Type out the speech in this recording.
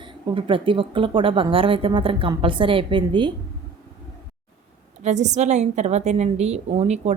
ఇప్పుడు ప్రతి ఒక్కరు కూడా బంగారం అయితే మాత్రం కంపల్సరీ అయిపోయింది. రజస్వల అయిన తర్వాతేనండి ఓని కూడా.